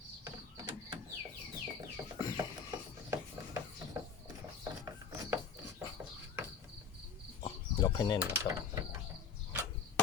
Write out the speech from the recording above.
ล็อกให้แน่นนะครับ